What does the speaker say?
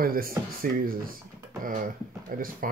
This series is, I just find.